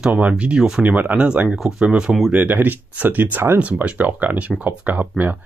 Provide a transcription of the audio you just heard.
Noch mal ein Video von jemand anderes angeguckt, wenn wir vermuten, da hätte ich die Zahlen zum Beispiel auch gar nicht im Kopf gehabt mehr.